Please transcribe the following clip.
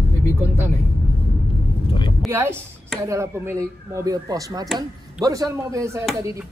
Lebih kontan ya. Guys, saya adalah pemilik mobil Pos Macan. Barusan mobil saya tadi.